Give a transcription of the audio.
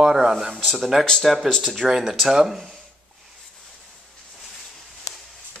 Water on them. So the next step is to drain the tub.